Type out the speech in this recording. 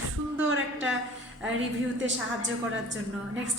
সুন্দর একটা রিভিউতে সাহায্য করার জন্য। নেক্সট।